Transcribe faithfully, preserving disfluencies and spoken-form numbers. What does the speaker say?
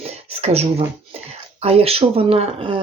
Скажу вам. А якщо вона